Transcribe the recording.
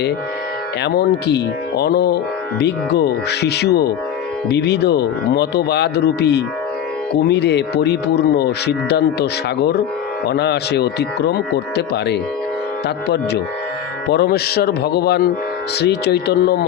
এমনকি অনভিজ্ঞ শিশুও বিবিধ মতবাদরূপী কুমিরে পরিপূর্ণ সিদ্ধান্ত সাগর অনায়াসে অতিক্রম করতে পারে। তাৎপর্য: পরমেশ্বর ভগবান শ্রী চৈতন্য।